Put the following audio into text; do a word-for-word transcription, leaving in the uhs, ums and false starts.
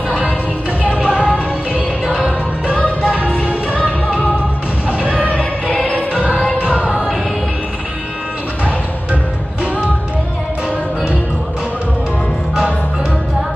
きっかけはきっとどんな瞬間も溢れてる My body 揺れずに心熱く。